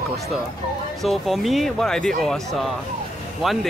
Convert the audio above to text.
Coaster. So for me, what I did was one day.